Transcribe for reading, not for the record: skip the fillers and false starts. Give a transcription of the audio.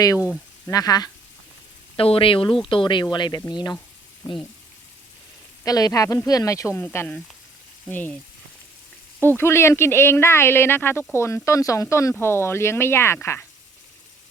ร็วนะคะ โตเร็วลูกโตเร็วอะไรแบบนี้เนาะนี่ ก็เลยพาเพื่อนๆมาชมกัน นี่ ปลูกทุเรียนกินเองได้เลยนะคะ ทุกคนต้นสองต้นพอเลี้ยงไม่ยากค่ะ